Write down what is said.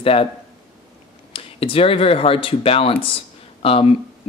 That it's very, very hard to balance.